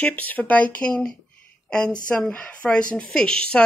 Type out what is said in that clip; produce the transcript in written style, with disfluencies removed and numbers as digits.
Chips for baking and some frozen fish. So